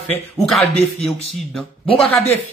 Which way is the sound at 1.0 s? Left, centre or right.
Centre.